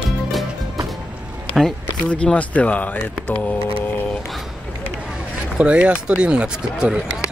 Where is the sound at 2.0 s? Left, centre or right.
Left.